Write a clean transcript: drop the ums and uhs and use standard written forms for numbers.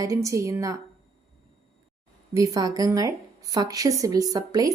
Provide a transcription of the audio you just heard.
ചെയ്യുന്ന വിഭാഗങ്ങൾ: ഭക്ഷ്യ സിവിൽ സപ്ലൈസ്.